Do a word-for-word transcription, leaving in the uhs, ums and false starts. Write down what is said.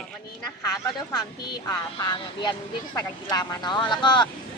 วันนี้นะคะก็ด้วยความที่อ่าฟางเรียนวิทยาศาสตร์การกีฬามาเนาะแล้วก็